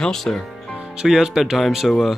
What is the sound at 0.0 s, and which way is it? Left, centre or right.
Speech, centre.